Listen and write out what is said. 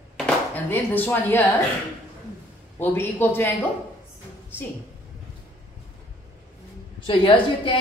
And then this one here will be equal to angle C. So here's your